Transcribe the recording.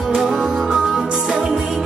Along, so we.